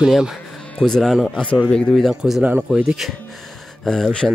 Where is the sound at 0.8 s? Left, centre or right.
Centre.